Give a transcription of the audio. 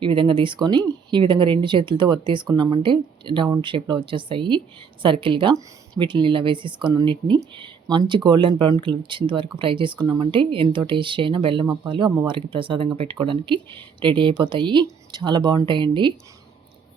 ఈ విధంగా తీసుకొని ఈ విధంగా రెండు చేతులతో ఒత్తేసుకున్నామంటే రౌండ్ షేప్లో వచ్చేస్తాయి సర్కిల్గా. వీటిని ఇలా వేసేసుకొని అన్నిటిని మంచి golden brown colour వచ్చేంత వరకు ఫ్రై చేసుకున్నామంటే ఎంతో టేస్ట్ అయిన బెల్లం అప్పాలు అమ్మవారికి ప్రసాదంగా పెట్టుకోవడానికి రెడీ అయిపోతాయి. చాలా బాగుంటాయండి.